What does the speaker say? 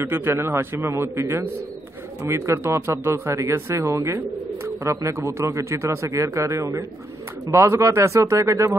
YouTube channel Hashim Mahmood pigeons. उम्मीद करता हूँ आप सब लोग खैरियत से होंगे और अपने कबूतरों की अच्छी तरह से केयर कर रहे होंगे। बाज़ औक़ात ऐसे होता है कि जब